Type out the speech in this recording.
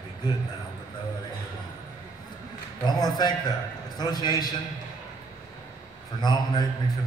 Be good now, but no, it ain't good. But I want to thank the association for nominating me for